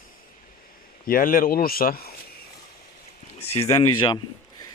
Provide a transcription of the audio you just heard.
Yerler olursa sizden ricam.